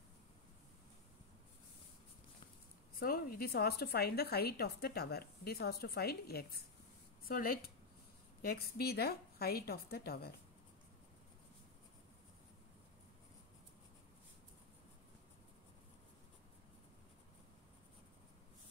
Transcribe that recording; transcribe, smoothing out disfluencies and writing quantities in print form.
So it is asked to find the height of the tower. It is asked to find x. So let x be the height of the tower.